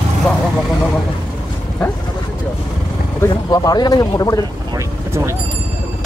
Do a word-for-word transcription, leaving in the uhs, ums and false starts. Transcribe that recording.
വാ വാ വാ വാ വാ. ഏ? പാടി.